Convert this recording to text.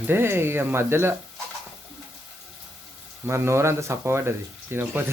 అంటే ఇక మధ్యలో మన నోరంతా సప్పబడ్డది తినకపోతే.